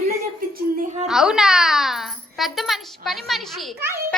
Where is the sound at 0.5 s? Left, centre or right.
Right.